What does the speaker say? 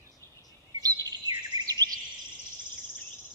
(no speech)